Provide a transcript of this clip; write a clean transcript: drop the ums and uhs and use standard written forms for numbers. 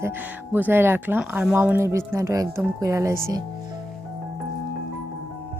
গুছাই রাখলাম। আর মামুনের বিছনাটাও একদম কইরা লাইছি।